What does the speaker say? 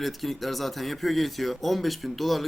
Etkinlikler zaten yapıyor Gate.io. 15.000 dolarlık.